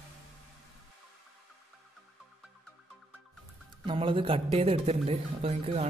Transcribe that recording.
നമ്മളത് കട്ട് ചെയ്തെടുത്തിട്ടുണ്ട്. അപ്പോൾ നിങ്ങൾക്ക്